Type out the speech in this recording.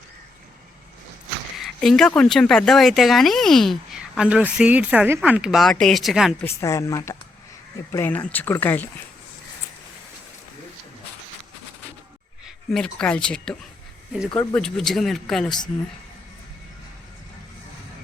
ఇంకా కొంచెం పెద్దవైతే కానీ అందులో సీడ్స్ అవి మనకి బాగా టేస్ట్గా అనిపిస్తాయి అన్నమాట ఎప్పుడైనా చిక్కుడుకాయలు. మిరపకాయల చెట్టు, ఇది కూడా బుజ్జి బుజ్జిగా మిరపకాయలు వస్తుంది.